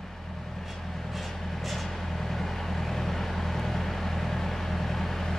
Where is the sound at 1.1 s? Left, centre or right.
Centre.